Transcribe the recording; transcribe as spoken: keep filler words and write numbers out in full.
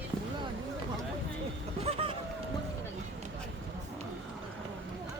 몰라.